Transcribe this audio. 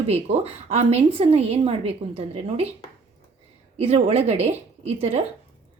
ಬೇಕು. ಆ ಮೆಣಸನ್ನು ಏನು ಮಾಡಬೇಕು ಅಂತಂದರೆ ನೋಡಿ, ಇದರ ಒಳಗಡೆ ಈ ಥರ.